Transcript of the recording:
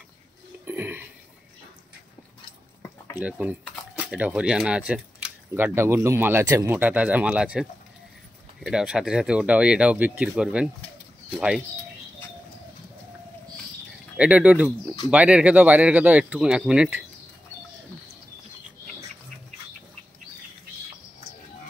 দেখুন এটা হরিয়ানা আছে, গাড্ডা গুড্ডু মাল আছে, মোটা তাজা মাল আছে। এটাও সাথে সাথে ওটাও এটাও বিক্রি করবেন ভাই। এটা একটু বাইরে রেখে দাও, বাইরে রেখে দাও একটু, 1 মিনিট।